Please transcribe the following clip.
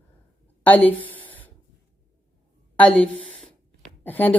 আলিফ, আলিফ। এখানে।